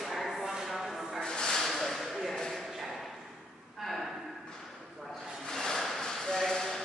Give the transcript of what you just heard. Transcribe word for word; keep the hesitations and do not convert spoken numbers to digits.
Fire department or fire department? Yeah. Okay. Um, Right.